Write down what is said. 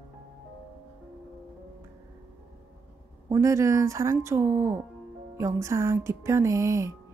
오늘은 사랑초 영상 뒤편에